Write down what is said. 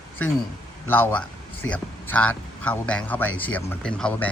ซึ่งเราอะเสียบชาร์จ power bank เข้าไปเสียบเหมือนเป็น power bank.